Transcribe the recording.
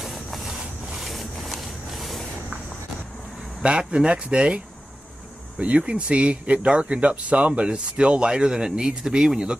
Back the next day, but you can see it darkened up some, but it's still lighter than it needs to be when you look.